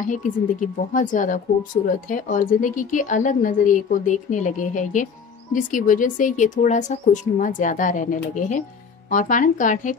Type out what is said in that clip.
है कि ज़िंदगी बहुत ज़्यादा खूबसूरत है और ज़िंदगी के अलग नज़रिए को देखने लगे हैं ये, जिसकी वजह से ये थोड़ा सा खुशनुमा ज़्यादा रहने लगे हैं। और फाइनल कार्ड है।